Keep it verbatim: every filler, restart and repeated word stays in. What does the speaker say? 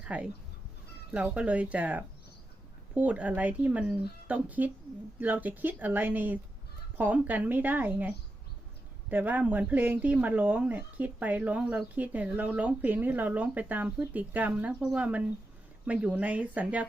ไข เราก็เลยจะ พูดอะไรที่มันต้องคิด เราจะคิดอะไรในพร้อมกันไม่ได้ไง แต่ว่าเหมือนเพลงที่มาร้องเนี่ย คิดไปร้องเราคิดเนี่ย เราร้องเพลงนี่เราร้องไปตามพฤติกรรมนะ เพราะว่ามัน มันอยู่ในสัญญา